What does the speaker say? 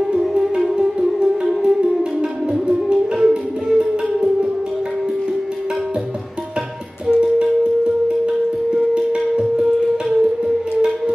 (no speech)